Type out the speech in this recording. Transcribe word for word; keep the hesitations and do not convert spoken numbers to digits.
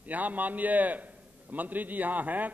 यहाँ माननीय मंत्री जी यहाँ हैं।